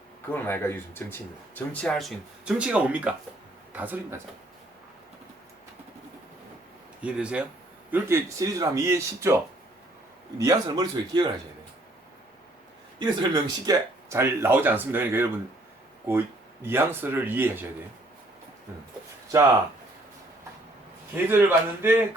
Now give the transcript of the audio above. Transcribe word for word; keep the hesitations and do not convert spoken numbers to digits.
그걸 많이 가지고 있으면 정치입니다. 정치할 수 있는 정치가 뭡니까? 다스린다잖아요. 이해되세요? 이렇게 시리즈로 하면 이해 쉽죠? 뉘앙스를 머릿속에 기억을 하셔야 돼요. 이런 설명 쉽게 잘 나오지 않습니다. 그러니까 여러분 그 뉘앙스를 이해하셔야 돼요. 음. 자, 계절을 봤는데.